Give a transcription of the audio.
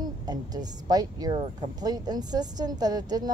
And despite your complete insistence that it did not